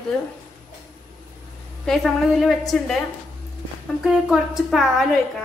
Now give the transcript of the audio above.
ഇത് ഗൈസ് നമ്മളിതിൽ വെച്ചിട്ടുണ്ട്. നമുക്ക് കുറച്ച് പാലൊഴിക്കണം.